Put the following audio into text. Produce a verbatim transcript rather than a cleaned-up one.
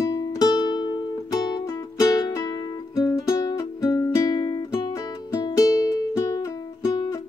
(no speech)